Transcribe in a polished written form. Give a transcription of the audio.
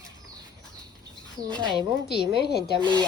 ไหนบุ้งกี่ไม่เห็นจะมี